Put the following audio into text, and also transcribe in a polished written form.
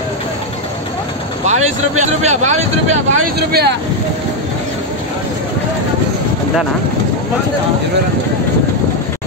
22 रुपया, रुपया, 22 रुपया, 22 रुपया. ఎంతనా?